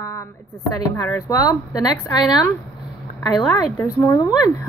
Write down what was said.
It's a setting powder as well. The next item, I lied, there's more than one.